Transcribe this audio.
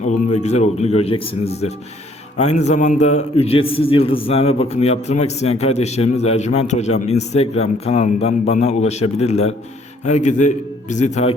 Olumlu ve güzel olduğunu göreceksinizdir. Aynı zamanda ücretsiz yıldızname bakımı yaptırmak isteyen kardeşlerimiz Ercüment Hocam Instagram kanalından bana ulaşabilirler. Herkese bizi takip